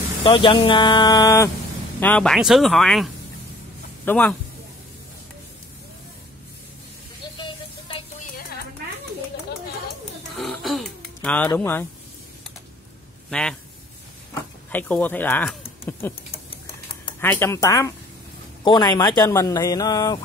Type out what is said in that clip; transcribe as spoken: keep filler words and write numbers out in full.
Cho dân à, à, bản xứ họ ăn, đúng không? Ờ à, đúng rồi. Nè, thấy cua thấy lạ. Hai trăm tám mươi. Cua này mà ở trên mình thì nó.